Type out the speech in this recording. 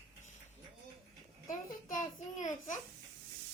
Tavşan dersin.